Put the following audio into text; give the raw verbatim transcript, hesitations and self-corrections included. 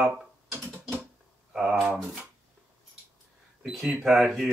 Up. Um, the keypad here.